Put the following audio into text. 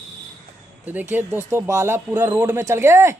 तो देखिए दोस्तों, बाला पूरा रोड में चल गए।